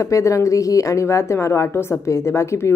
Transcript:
सफेद रंग री ही, अणी वाते मारो आटो सफेद है, बाकी पीळो।